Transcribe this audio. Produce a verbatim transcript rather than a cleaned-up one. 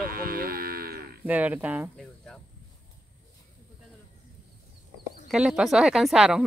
De verdad. ¿Qué les pasó? ¿Se cansaron?